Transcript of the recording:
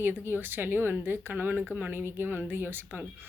எதுக்கு யோசித்தாலையும் வந்து கணவனுக்கு மனைவிக்கும் வந்து யோசிப்பாங்க.